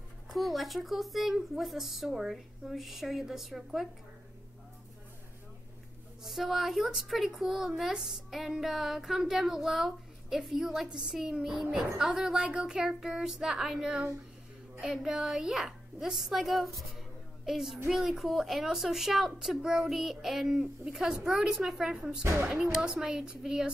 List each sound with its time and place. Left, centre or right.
0.3 s a woman's voice: centre
6.2 s a woman's voice: centre